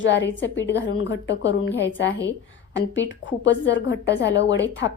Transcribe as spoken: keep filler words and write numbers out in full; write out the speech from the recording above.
ज्वारीचं पीठ घालून घट्ट करून घ्यायचं आहे आणि पीठ खूपच जर घट्ट झालं, वडे थाप.